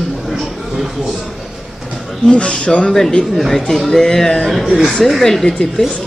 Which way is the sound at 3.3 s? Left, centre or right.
Centre.